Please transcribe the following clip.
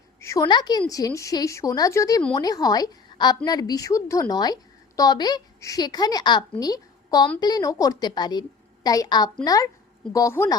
সোনা কিনছেন, সেই সোনা যদি মনে হয় আপনার বিশুদ্ধ নয়, তবে সেখানে আপনি কমপ্লেনও করতে পারেন। তাই আপনার গহনা।